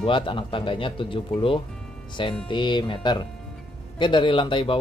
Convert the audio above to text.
Buat anak tangganya 70 cm. Oke, dari lantai bawah.